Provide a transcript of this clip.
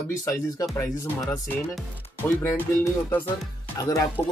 सभी साइजेस का प्राइसेस हमारा सेम है, कोई ब्रांड बिल नहीं होता सर। अगर आपको।